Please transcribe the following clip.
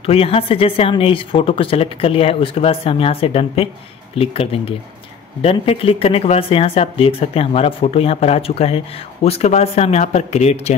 तो यहाँ से जैसे हमने इस फोटो को सेलेक्ट कर लिया है, उसके बाद से हम यहाँ से डन पे क्लिक कर देंगे। डन पे क्लिक करने के बाद से यहाँ से आप देख सकते हैं हमारा फोटो यहाँ पर आ चुका है। उसके बाद से हम यहाँ पर क्रिएट चैनल।